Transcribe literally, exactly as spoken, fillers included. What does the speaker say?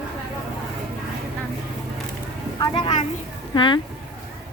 เอาได้อัน ฮะ